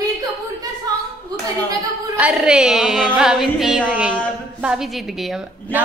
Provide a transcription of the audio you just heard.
कपूर का सॉन्ग, वो करीना कपूर। अरे भाभी जीत गई, भाभी जीत गई अब।